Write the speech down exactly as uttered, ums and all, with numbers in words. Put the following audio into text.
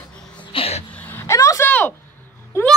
And also,